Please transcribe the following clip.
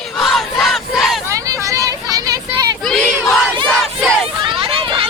Want success! NSS, NSS. We want success!